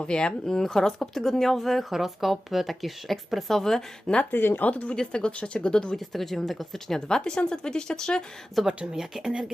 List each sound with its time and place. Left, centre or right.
0.0 s speech: centre
4.3 s speech: left
4.6 s speech: left
6.1 s speech: centre
8.6 s speech: centre